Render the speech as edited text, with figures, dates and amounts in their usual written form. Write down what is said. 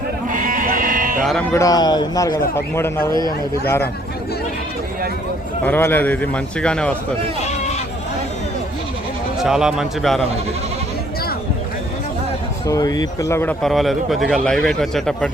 బేరం కూడా విన్నారు కదా, 13.5 వెయ్యి అనేది బేరం. పర్వాలేదు, ఇది మంచిగానే వస్తుంది. చాలా మంచి బేరం ఇది. సో ఈ పిల్ల కూడా పర్వాలేదు, కొద్దిగా లైవ్ వెయిట్ వచ్చేటప్పటికి.